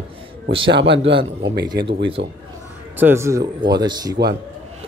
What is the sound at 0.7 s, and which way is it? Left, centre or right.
A man's voice, right.